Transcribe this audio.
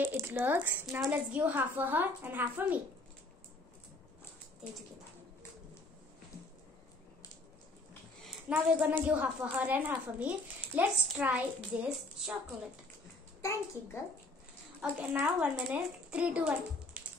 It looks. Now let's give half for her and half for me. Now we're gonna give half for her and half for me. Let's try this chocolate. Thank you, girl. Okay, now 1 minute. 3, 2, 1.